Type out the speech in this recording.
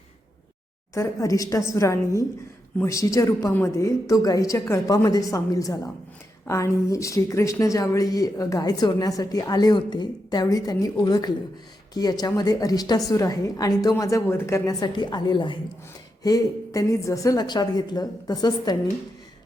तर अरिष्टासुरांनी म्हशीच्या रूपामध्ये तो गाईच्या कळपामध्ये सामील झाला आणि श्रीकृष्ण ज्यावेळी गाय चोरण्यासाठी आले होते, त्यावेळी त्यांनी ओळखलं की याच्यामध्ये अरिष्टासूर आहे आणि तो माझा वध करण्यासाठी आलेला आहे. हे त्यांनी जसं लक्षात घेतलं, तसंच त्यांनी.